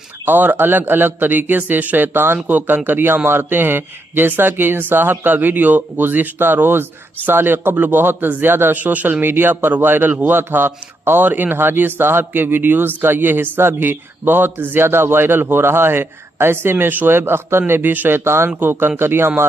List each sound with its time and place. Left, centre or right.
0.2 s a man's voice: right